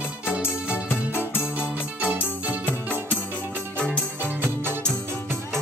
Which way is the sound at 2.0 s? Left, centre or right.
Right.